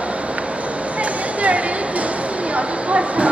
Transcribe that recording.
才0.094秒就过去了。